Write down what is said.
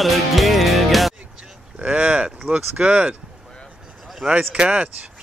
Again. Yeah, it looks good. Nice catch.